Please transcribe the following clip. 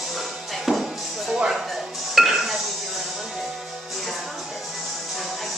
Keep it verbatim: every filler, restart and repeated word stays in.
Like sort of Four. like the they have you do an Olympic. Yeah. Just stop it. I.